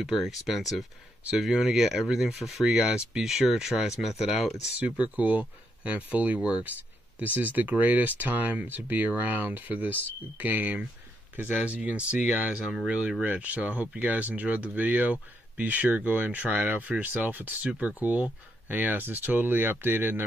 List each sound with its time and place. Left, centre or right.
0.0 s speech: centre
4.7 s speech: right